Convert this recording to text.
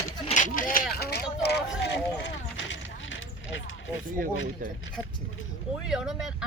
네, 아, 계속 이어가고 있다. 올 여름엔.